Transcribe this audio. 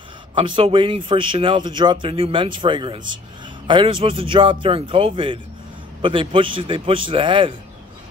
I'm still waiting for Chanel to drop their new men's fragrance. I heard it was supposed to drop during COVID, but they pushed it ahead.